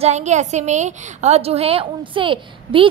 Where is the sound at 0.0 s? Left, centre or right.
Right.